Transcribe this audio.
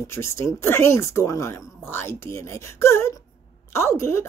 Interesting things going on in my DNA. Good. All good.